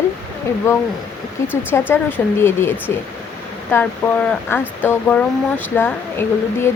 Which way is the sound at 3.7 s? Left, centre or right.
Centre.